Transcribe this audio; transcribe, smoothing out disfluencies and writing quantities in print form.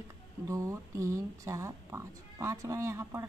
1 2 3 4 5, 5 मैं यहाँ पर।